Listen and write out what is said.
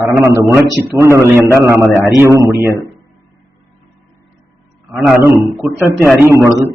காரணம், அந்த உணர்ச்சி தூண்டவில்லை என்றால் நாம் அதை அறியவும் முடியாது. ஆனாலும் குற்றத்தை அறியும் பொழுது